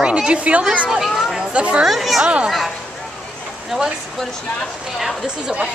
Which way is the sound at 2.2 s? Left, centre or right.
Right.